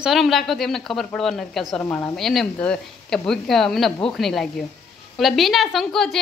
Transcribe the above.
શરમ રાખો તો એમને ખબર પડવા નથી કે શરમાણા, એને એમ કે ભૂખ, એમને ભૂખ નહીં લાગી. એટલે બિના સંકોચે.